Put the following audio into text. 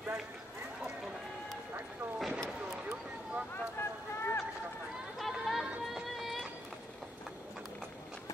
第19組斉藤遠藤両選手はスタートの準備をしてください。